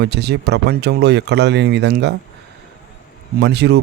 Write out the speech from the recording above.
వచ్చేసి ప్రపంచంలో ఎక్కడా లేని విధంగా మనిషి.